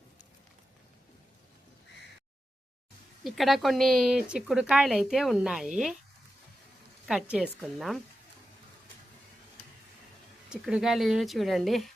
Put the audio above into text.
ఇక్కడ కొన్ని చిక్కుడుకాయలు అయితే ఉన్నాయి, కట్ చేసుకుందాం. చిక్కుడుకాయలు చూడండి.